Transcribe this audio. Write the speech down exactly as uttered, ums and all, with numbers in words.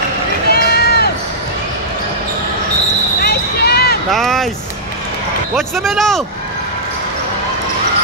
Nice jam! Nice. Watch the middle.